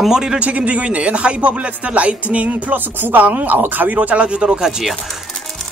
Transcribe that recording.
앞머리를 책임지고 있는 하이퍼 블래스트 라이트닝 플러스 9강 가위로 잘라주도록 하지요.